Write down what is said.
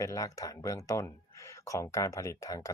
เป็นรากฐานเบื้องต้นของการผลิตทางเก